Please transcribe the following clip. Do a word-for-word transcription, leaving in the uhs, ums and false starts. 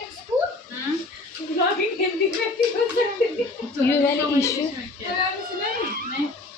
You have any issue? नहीं।